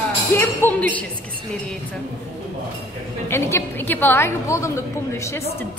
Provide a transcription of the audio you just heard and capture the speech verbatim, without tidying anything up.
Geen pomme duchesses meer eten. En ik heb, ik heb al aangeboden om de pomme duchesse te